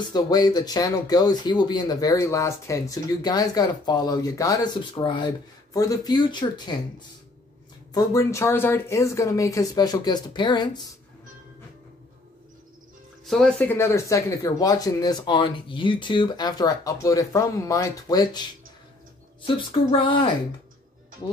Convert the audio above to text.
The way the channel goes, he will be in the very last 10. So you guys gotta follow, you gotta subscribe for the future tins. For when Charizard is gonna make his special guest appearance. So let's take another second if you're watching this on YouTube after I upload it from my Twitch. Subscribe.